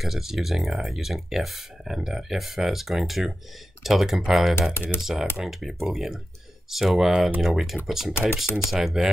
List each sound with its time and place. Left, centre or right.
0.0 s speech: centre
4.7 s speech: left
5.4 s speech: centre
8.1 s speech: left
8.6 s speech: centre